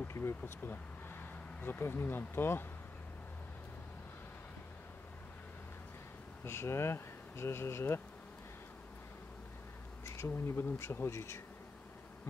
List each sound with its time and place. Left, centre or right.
0.1 s speech: left
1.6 s speech: left
6.4 s speech: left
10.0 s speech: left